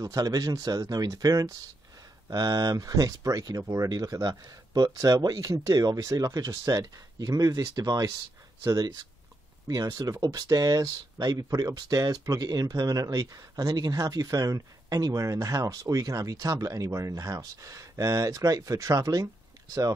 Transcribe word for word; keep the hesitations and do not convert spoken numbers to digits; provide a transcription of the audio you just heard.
Television, so there's no interference. Um, it's breaking up already, look at that. But uh, what you can do, obviously, like I just said, you can move this device so that it's, you know, sort of upstairs, maybe put it upstairs, plug it in permanently, and then you can have your phone anywhere in the house, or you can have your tablet anywhere in the house. Uh, it's great for traveling. So